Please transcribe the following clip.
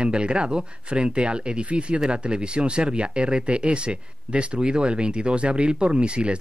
En Belgrado, frente al edificio de la televisión serbia RTS, destruido el 22 de abril por misiles.